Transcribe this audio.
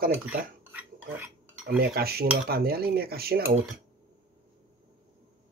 Aqui, tá? A meia caixinha na panela e meia caixinha na outra.